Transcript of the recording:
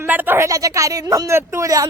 അമ്മയുടെ തൊഴിലച്ചക്കാരി ഇന്നൊന്നും എത്തൂല.